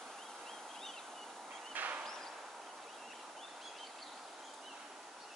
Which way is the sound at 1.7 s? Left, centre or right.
Right.